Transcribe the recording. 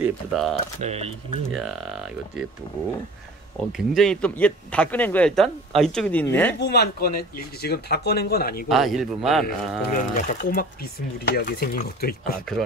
예쁘다. 네, 이게 이야, 이것도 예쁘고. 굉장히 또 이게 다 꺼낸 거야 일단? 아, 이쪽에도 있네. 일부만 꺼내, 지금 다 꺼낸 건 아니고. 아, 일부만. 네, 보면 약간 꼬막 비스무리하게 생긴 것도 있고. 아, 그런.